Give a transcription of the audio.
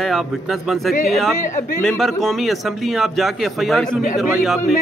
आप विटनेस बन सकती हैं, आप मेंबर कौमी असम्बली हैं, आप जाके FIR क्यों नहीं करवाई आपने?